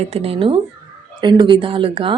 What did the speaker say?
అయితే నేను రెండు విధాలుగా.